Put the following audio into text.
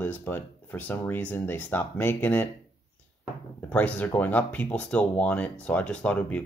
Is, but for some reason they stopped making it. The prices are going up. People still want it. So I just thought it would be a